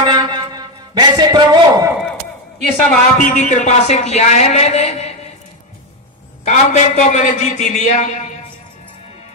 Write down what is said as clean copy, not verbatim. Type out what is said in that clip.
वैसे प्रभु ये सब आप ही की कृपा से किया है मैंने। कामदेव तो मैंने जीत ही लिया।